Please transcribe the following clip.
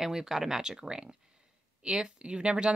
And we've got a magic ring. If you've never done